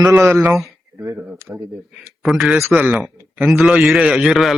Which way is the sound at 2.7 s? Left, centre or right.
Centre.